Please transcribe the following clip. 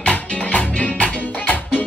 (no speech)